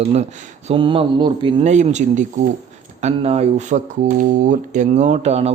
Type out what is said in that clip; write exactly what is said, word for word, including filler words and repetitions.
സുമ്മല്ലൂർ, പിന്നെയും ചിന്തിക്കൂ, അന്നാ യുഫക്കൂൻ, എങ്ങോട്ടാണ്.